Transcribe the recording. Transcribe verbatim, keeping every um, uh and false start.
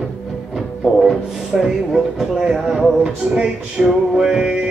All fey will play out nature way.